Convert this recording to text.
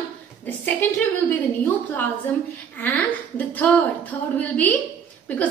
The secondary will be the neoplasm, and the third will be, because